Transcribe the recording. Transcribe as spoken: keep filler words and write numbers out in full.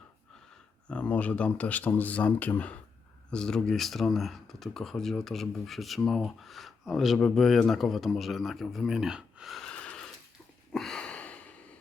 A może dam też tą z zamkiem z drugiej strony. To tylko chodzi o to, żeby się trzymało, ale żeby były jednakowe, to może jednak ją wymienię.